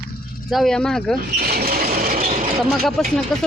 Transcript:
जाऊया माग. आता मगापासून कसं.